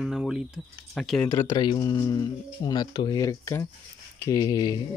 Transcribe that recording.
Una bolita. Aquí adentro trae una tuerca que